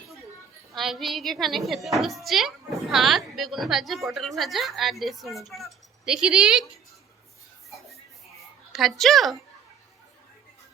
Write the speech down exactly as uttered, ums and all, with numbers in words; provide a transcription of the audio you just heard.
আর রিক এখানে খেতে বসছে, ভাত, বেগুন ভাজা, পটল ভাজা আর দেশি মুরগি। দেখি রিক, খাচ্ছ?